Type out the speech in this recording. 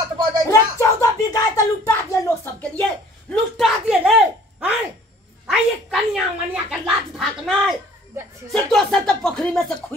रे 14 बीघा त लुटा दिए लोग सबके लिए, लुटा दिए रे। आय आइए कनिया मनिया के लाज धाक नहीं से दोसर के पोखरी में से।